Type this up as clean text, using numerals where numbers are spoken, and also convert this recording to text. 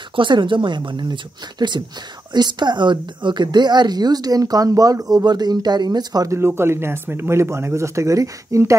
कसरी हुन्छ, म यहाँ भन्ने नै छु। Let's see. Okay, they are used and convolved over the entire image for the local enhancement. मैले भनेको जस्तै गरी इन्टायर।